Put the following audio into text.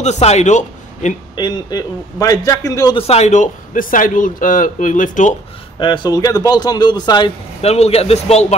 Other side up. By jacking the other side up, this side will lift up. So we'll get the bolt on the other side, then we'll get this bolt back.